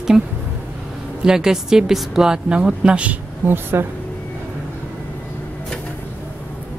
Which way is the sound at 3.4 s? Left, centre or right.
Right.